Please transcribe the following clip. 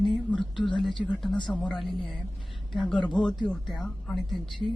मृत्यू झाल्याची घटना समोर आलेली आहे. त्या गर्भवती होत्या आणि त्यांची.